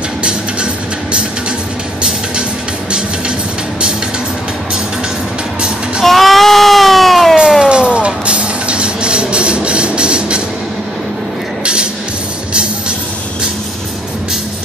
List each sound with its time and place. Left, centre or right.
0.2 s music: centre
6.0 s baby cry: centre
7.6 s music: centre
11.6 s music: centre